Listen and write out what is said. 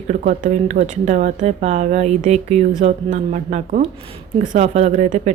ఇక్కడ కొత్త ఇంటికి వచ్చిన తర్వాత బాగా ఇదే ఎక్కువ యూజ్ అవుతుంది అనమాట నాకు. ఇంకా సోఫా దగ్గర అయితే.